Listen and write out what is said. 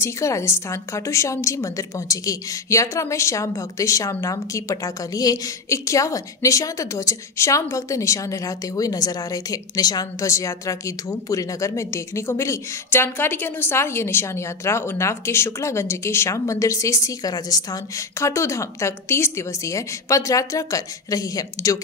सीकर राजस्थान खाटू श्याम जी मंदिर पहुंचेगी। यात्रा में श्याम भक्त श्याम नाम की पटाखा लिए 51 निशांत ध्वज श्याम भक्त निशान लहराते हुए नजर आ रहे थे। निशान ध्वज यात्रा की धूम पूरे नगर में देखने को मिली। जानकारी के अनुसार ये निशान यात्रा उन्नाव के शुक्लागंज के श्याम मंदिर से सीकर राजस्थान खाटू धाम तक 30 दिवसीय पदयात्रा कर रही है, जो।